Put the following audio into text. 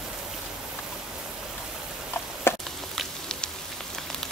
(no speech)